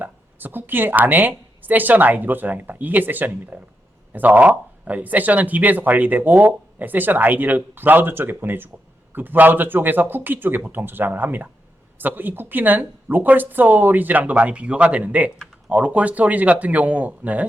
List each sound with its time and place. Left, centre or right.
0.0 s a woman's voice: right